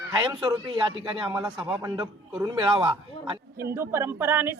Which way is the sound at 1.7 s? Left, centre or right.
Centre.